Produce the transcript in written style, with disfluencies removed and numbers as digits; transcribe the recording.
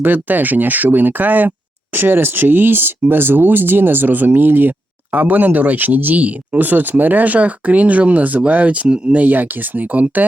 Збентеження, що виникає через чиїсь безглузді, незрозумілі або недоречні дії. У соцмережах крінжем називають неякісний контент.